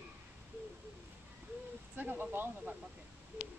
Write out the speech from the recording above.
It's like I got my ball in my back pocket.